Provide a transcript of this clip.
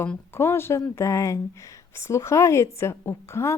Кожен день, вслухається у камінь.